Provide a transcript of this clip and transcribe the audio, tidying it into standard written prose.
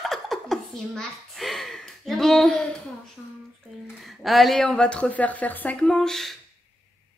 Je suis morte. Bon. Deux tranches, hein, parce que Allez, on va te refaire faire 5 manches.